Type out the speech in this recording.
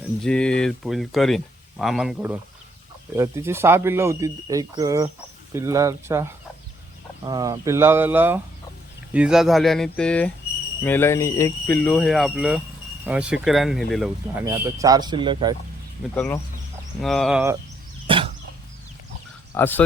जी पिलकरीन मामांकडून, तिची सहा पिल्लं होती. एक पिल्लाला इजा झाली आणि ते मेलायनी. एक पिल्लू हे आपलं शिकऱ्यान नेलेलं होतं आणि आता चार शिल्लक आहेत मित्रांनो. असं.